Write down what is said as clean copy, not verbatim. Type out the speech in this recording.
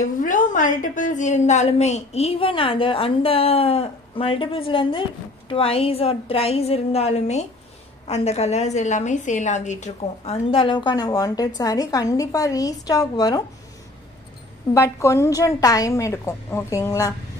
எவ்வளோ மல்டிபிள்ஸ் இருந்தாலுமே, ஈவன் அது அந்த மல்டிபிள்ஸ்லேருந்து twice R thrice இருந்தாலுமே அந்த கலர்ஸ் எல்லாமே சேல் ஆகிட்டு இருக்கும். அந்த அளவுக்கான வாண்டட் சாரீ கண்டிப்பாக ரீஸ்டாக் வரும். பட் கொஞ்சம் டைம் எடுக்கும், ஓகேங்களா?